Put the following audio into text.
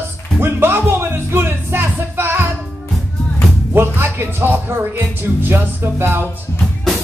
When my woman is good and satisfied, well, I can talk her into just about.